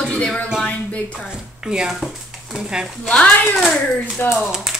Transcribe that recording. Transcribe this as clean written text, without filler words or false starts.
You they were lying big time. Yeah. Okay. Liars, though.